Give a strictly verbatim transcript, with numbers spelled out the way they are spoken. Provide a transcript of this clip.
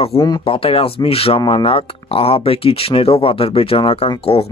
Պատերազմի ժամանակ ահաբեկիչներով ադրբեջանական կողմը։